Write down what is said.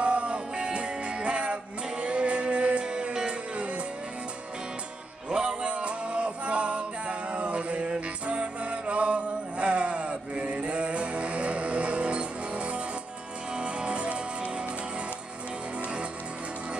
We have missed, or we'll all fall down in terminal happiness.